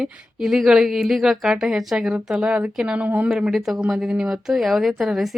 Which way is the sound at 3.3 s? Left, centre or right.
Centre.